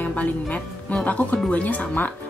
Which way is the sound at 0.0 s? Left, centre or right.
Left.